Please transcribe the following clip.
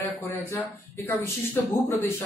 खोऱ्याच्या एका विशिष्ट भूप्रदेशात.